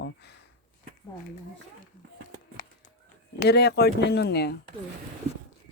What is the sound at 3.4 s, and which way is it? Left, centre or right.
A man's voice, left.